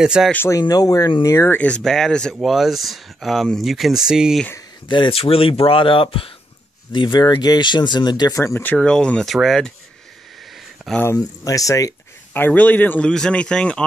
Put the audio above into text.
It's actually nowhere near as bad as it was. You can see that it's really brought up the variegations and the different materials and the thread. Like I say, I really didn't lose anything.